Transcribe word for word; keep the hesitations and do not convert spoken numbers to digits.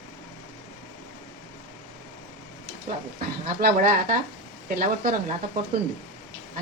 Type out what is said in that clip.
आपला आपला वडा आता तेलावर तरंगला, आता परतून देऊ.